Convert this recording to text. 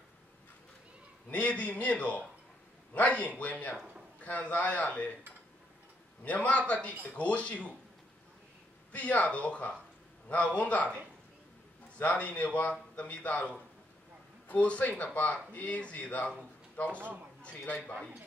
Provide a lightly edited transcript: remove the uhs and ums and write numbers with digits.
နေသည်မြင့်သော် ငါ့ရင်ကွဲများ ခံစားရလဲ မြန်မာ့သတ္တိတန်ခိုးရှိဟု သိရသောအခါ ငါဝမ်းသာသည်။ ဇာနည်နွယ်ဖွား သမီးသားတို့ ကိုယ်စိတ်နှစ်ပါး အေးစေသာဟု တောင်းဆိုချွေလိုက်ပါ၏။